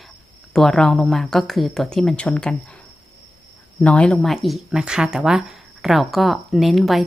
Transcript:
ตัวรองลงมาก็คือตัวที่มันชนกัน น้อยลงมาอีกนะคะ แต่ว่าเราก็เน้นไว้